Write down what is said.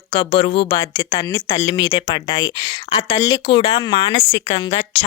బరువు బాధ్యత అన్ని తల్లి మీదే పడ్డాయి. ఆ తల్లి కూడా మానసికంగా.